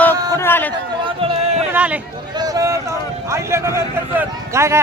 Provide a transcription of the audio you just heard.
कुठून आले? कुठून आले? काय काय?